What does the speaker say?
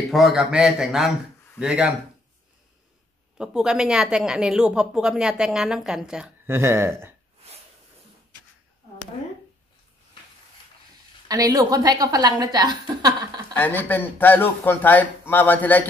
พ่อกับแม่แต่งงานด้วยกัน พ่อปู่กับแม่ย่าแต่งงาน นี่รูปพ่อปู่กับแม่ย่าแต่งงานนำกันจ้ะ อันนี้รูปคนไทยกับฝรั่งนะจ๊ะ อันนี้เป็นถ่ายรูปคนไทยมาวันที่แรก